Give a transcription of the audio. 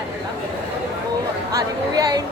അപ്പോൾ ആദ്യ മൂവി.